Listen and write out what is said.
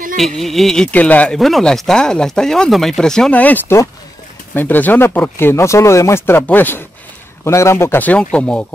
Y que la está llevando. Me impresiona esto, me impresiona porque no solo demuestra pues una gran vocación como